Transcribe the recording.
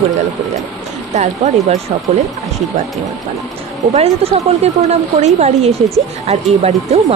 পড়ে গেল, পড়ে গেল। তারপর এবার সকলের আশীর্বাদ নেওয়ার পালা। ও বাড়িতে তো সকলকে প্রণাম করেই বাড়ি এসেছি, আর এ বাড়িতেও।